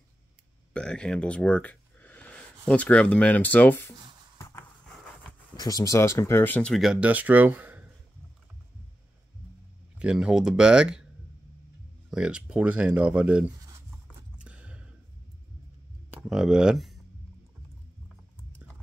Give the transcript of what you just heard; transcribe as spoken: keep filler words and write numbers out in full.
Bag handles work. Let's grab the man himself for some size comparisons. We got Destro. Can hold the bag. I think I just pulled his hand off. I did. My bad.